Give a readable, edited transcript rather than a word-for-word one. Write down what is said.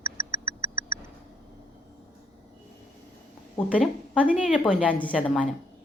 ഉത്തരം 17.5%.